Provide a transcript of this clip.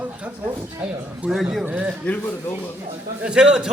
고약이요. 일부러 너무. 제가.